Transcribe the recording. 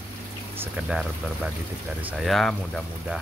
Sekedar berbagi tips dari saya, mudah-mudahan.